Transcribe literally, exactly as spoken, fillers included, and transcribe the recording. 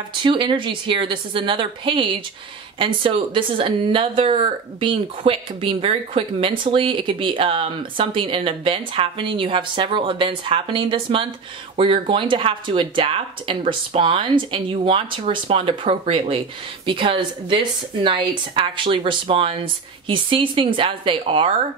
Have two energies here. This is another page. And so this is another being quick, being very quick mentally. It could be um, something, an event happening. You have several events happening this month where you're going to have to adapt and respond, and you want to respond appropriately because this knight actually responds. He sees things as they are.